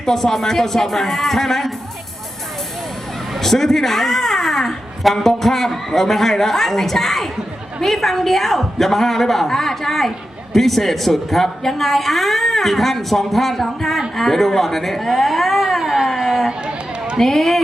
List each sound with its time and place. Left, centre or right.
0.0 s speech: centre
3.3 s a woman's voice: centre
15.8 s a sound: centre
16.0 s a sound: centre
16.5 s run: centre
17.2 s a woman's voice: centre